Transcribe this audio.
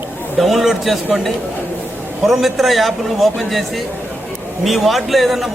Download చేసుకోండి. పురమిత్ర యాప్ను open చేసి మీ వార్డులో ఏదన్నా